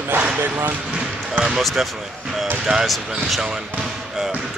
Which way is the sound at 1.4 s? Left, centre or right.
Centre.